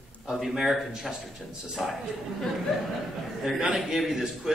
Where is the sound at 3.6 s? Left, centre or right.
Centre.